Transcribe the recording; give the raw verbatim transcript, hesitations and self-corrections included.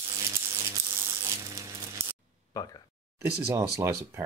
Bugger. This is our slice of paradise.